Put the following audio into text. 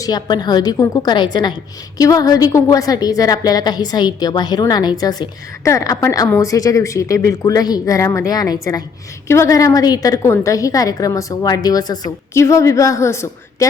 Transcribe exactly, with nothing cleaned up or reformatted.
आपण हळदी कुंकू करायचं नाही किंवा हळदी कुंकवासाठी जर आपल्याला काही साहित्य बाहेरून आणायचं असेल तर आपण अमावस्येच्या दिवशी ते बिलकुलही घरामध्ये आणायचं नाही. किंवा घरामध्ये इतर कोणताही कार्यक्रम असो, वाढदिवस असो किंवा विवाह असो, त्या.